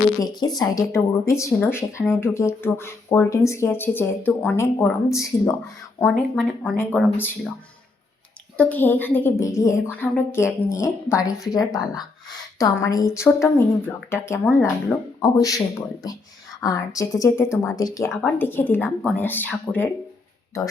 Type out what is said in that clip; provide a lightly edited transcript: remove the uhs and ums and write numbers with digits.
দেখি সাইডে একটা উড়ুপি ছিল, সেখানে ঢুকে একটু কোল্ড ড্রিঙ্কস খেয়েছি, যেহেতু অনেক গরম ছিল, অনেক মানে অনেক গরম ছিল। তো খেয়ে এখান থেকে বেরিয়ে এখন আমরা ক্যাব নিয়ে বাড়ি ফেরার পালা। তো আমার এই ছোট্ট মিনি ব্লগটা কেমন লাগলো অবশ্যই বলবে। আর যেতে যেতে তোমাদেরকে আবার দেখিয়ে দিলাম গণেশ ঠাকুরের।